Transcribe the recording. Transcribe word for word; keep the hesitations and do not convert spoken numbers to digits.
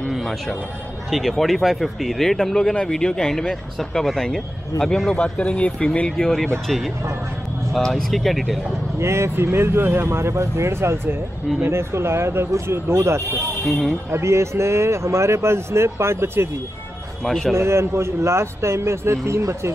माशाल्लाह, ठीक है। Forty five fifty rate हम लोग है ना वीडियो के एंड में सबका बताएंगे। अभी हम लोग बात करेंगे ये फीमेल की और ये बच्चे की। आ, इसकी क्या डिटेल है? ये फीमेल जो है हमारे पास डेढ़ साल से है। मैंने इसको लाया था कुछ दो दांत पे। अभी ये इसने हमारे पास इसने पांच बच्चे दिए। माशाल्लाह। लास्ट टाइम में इसने तीन बच्चे।